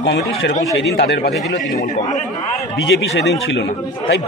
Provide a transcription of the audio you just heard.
Committee, সেরকম সেদিন তাদের পাশে ছিল তৃণমূল কংগ্রেস, বিজেপি সেদিন ছিল না। তাই।